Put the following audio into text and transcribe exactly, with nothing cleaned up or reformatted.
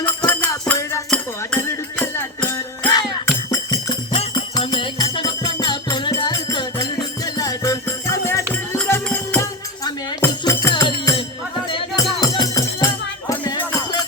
બાપાના પોયરા કોડલ ડુકેલા ઢોલ. અમે કાકા બાપાના પોયરા કોડલ ડુકેલા ઢોલ. અમે ડુગલી રમીલા, અમે ડીસો કરીએ, અમે ડુગલી રમીલા, અમે.